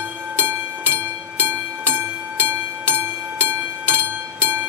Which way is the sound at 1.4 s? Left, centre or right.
Right.